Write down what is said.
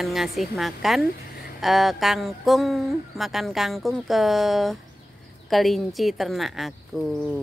Ngasih makan kangkung, makan kangkung ke kelinci ternak aku.